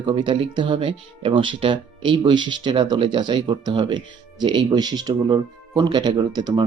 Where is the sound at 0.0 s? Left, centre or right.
Centre.